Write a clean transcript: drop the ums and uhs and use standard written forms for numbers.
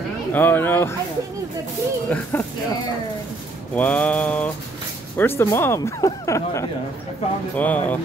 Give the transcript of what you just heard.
Oh no. Wow. Where's the mom? No idea. I found it. Wow.